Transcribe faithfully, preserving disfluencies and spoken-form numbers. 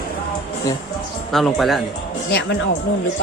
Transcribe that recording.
เนี่ยน้ำลงไปแล้วนี่ เนี่ยมันออกนู่นหรือเปล่า